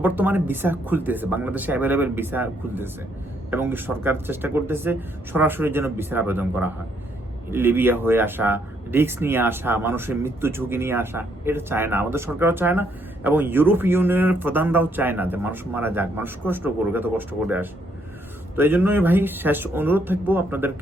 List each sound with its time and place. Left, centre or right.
0.0 s speech: centre